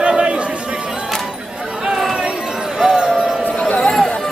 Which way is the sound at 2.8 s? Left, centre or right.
Centre.